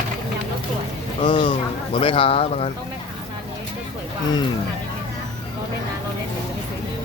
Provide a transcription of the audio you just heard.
กินยำแล้วสวย เออ เหมือนแม่ค้าบางงั้น ต้องแม่ค้าร้านนี้จะสวยกว่า อืม ร้านนี้เราเล่นนะเราเล่นเดี๋ยวจะไม่ซื้อ